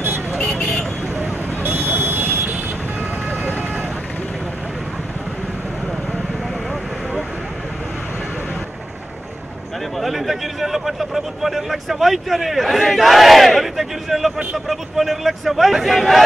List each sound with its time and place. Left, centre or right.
1.1 s vehicle: right
9.9 s a sound: centre
14.7 s a man's voice: centre